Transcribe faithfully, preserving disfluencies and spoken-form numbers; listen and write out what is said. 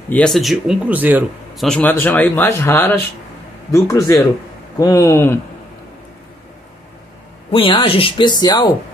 E essa de um cruzeiro. São as moedas já aí mais raras do cruzeiro. Com cunhagem especial.